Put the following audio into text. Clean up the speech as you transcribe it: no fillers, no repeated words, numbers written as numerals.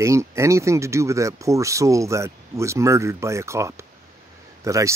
Ain't anything to do with that poor soul that was murdered by a cop that I